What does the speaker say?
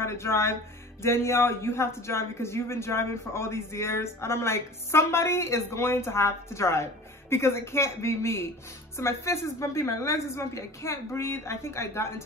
How to drive. Danielle, you have to drive because you've been driving for all these years. And I'm like, somebody is going to have to drive because it can't be me. So my fist is bumpy, my legs is bumpy, I can't breathe. I think I got into